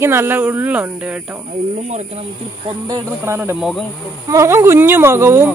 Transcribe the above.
നല്ല ഉള്ളുണ്ട് കേട്ടോ. ഉള്ളും കുറയ്ക്കണം, ഇത്തിരി പൊന്തയായിട്ട് നിക്കണുണ്ട്. മുഖം കുഞ്ഞു മുഖവും.